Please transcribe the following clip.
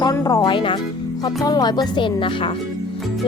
ตอน100นะ cotton 100%นะคะ